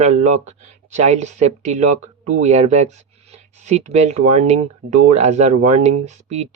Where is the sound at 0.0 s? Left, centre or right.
Right.